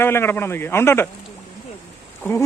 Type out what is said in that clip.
വല്ലതും കിടപ്പണം നോക്കി. ഉണ്ട്.